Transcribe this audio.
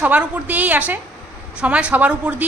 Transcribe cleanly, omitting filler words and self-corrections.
সবার উপর দিয়েই আসে, সময় সবার উপর দিয়ে।